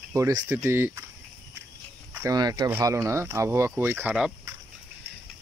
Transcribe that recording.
পরিস্থিতি তেমন একটা ভালো না, আবহাওয়া খুবই খারাপ।